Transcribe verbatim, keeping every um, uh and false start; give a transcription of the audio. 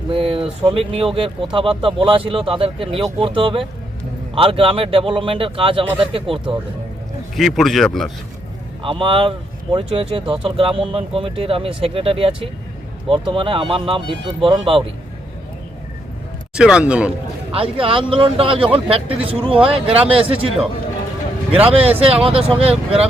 শ্রমিক নিয়োগের কথাবার্তা বলা ছিল, তাদেরকে নিয়োগ করতে হবে, আর গ্রামের ডেভেলপমেন্টের কাজ আমাদেরকে করতে হবে। কি পরিচয় আপনার? আমার পরিচয় হচ্ছে ধসল গ্রাম উন্নয়ন কমিটির আমি সেক্রেটারি আছি বর্তমানে। আমার নাম বিদ্যুৎ বরণ বাউরি। কিসের আন্দোলন? আজকে আন্দোলনটা যখন ফ্যাক্টরি শুরু হয়, গ্রামে এসেছিল, গ্রামে এসে আমাদের সঙ্গে গ্রামে।